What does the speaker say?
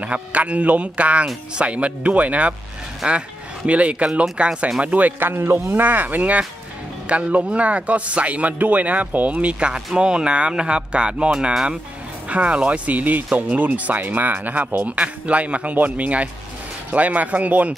นะครับกันล้มกลางใส่มาด้วยนะครับอ่ะมีอะไรอีกกันล้มกลางใส่มาด้วยกันล้มหน้าเป็นไง กันล้มหน้าก็ใส่มาด้วยนะครับผมมีกาดหม้อน้ำนะครับกาดหม้อน้ำ500ซีรีส์ตรงรุ่นใส่มานะครับผมอ่ะไล่มาข้างบนมีไง ไล่มาข้างบน